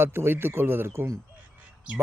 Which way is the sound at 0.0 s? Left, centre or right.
Right.